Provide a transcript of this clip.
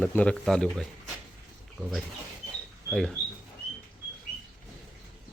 रक्त आले हो काय हो काय आहे का?